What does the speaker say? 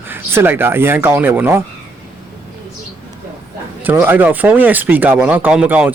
စစ်လိုက်တာအရမ်းကောင်းတယ်ပေါ့နော်ကျွန်တော်တို့အဲ့တော့ဖုန်းရဲ့ speaker ပေါ့နော်ကောင်းမကောင်း။